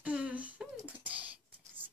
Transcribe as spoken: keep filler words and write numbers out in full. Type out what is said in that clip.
Mm-hmm. What the heck?